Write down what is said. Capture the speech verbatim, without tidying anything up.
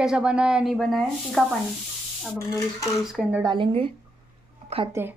कैसा बना है या नहीं बना है। तीखा पानी। अब हम लोग इसको इसके अंदर डालेंगे, खाते हैं।